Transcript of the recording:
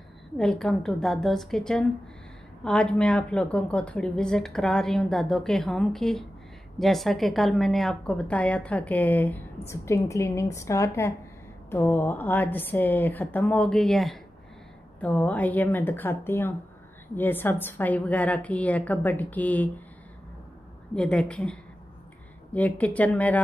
Welcome to Dado's kitchen. आज मैं आप लोगों को थोड़ी विज़िट करा रही हूँ दादो के होम की। जैसा कि कल मैंने आपको बताया था कि spring cleaning start है, तो आज से ख़त्म हो गई है। तो आइए मैं दिखाती हूँ। ये सब सफाई वगैरह की है, कबड की, ये देखें, ये किचन मेरा।